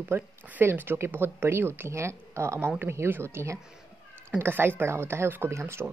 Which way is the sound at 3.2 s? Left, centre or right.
Right.